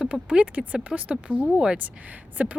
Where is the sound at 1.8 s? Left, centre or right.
Right.